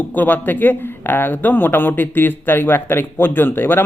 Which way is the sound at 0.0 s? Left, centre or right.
Left.